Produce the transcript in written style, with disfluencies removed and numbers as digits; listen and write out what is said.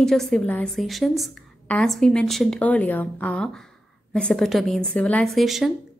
Major civilizations, as we mentioned earlier, are Mesopotamian civilization,